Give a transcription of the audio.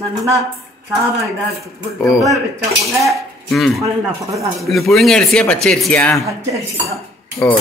நல்லா சாதம் இதாக இருக்கு. ஒரு டம்ளர் வச்சா கூட 1.5 hour ஆகுது. இது புழுங்க அரிசியா பச்சை அரிசியா? பச்சை அரிசி தான். ஓ.